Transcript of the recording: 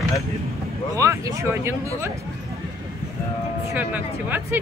О, еще один вывод. Еще одна активация.